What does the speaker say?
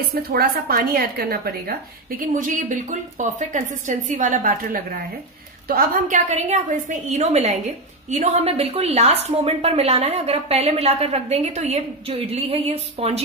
इसमें थोड़ा सा पानी ऐड करना पड़ेगा, लेकिन मुझे ये बिल्कुल परफेक्ट कंसिस्टेंसी वाला बैटर लग रहा है। तो अब हम क्या करेंगे, हम इसमें इनो मिलाएंगे। इनो हमें बिल्कुल लास्ट मोमेंट पर मिलाना है। अगर आप पहले मिलाकर रख देंगे तो ये जो इडली है ये स्पॉन्जी।